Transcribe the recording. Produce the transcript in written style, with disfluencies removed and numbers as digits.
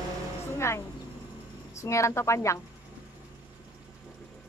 Sungai. Sungai Rantau Panjang.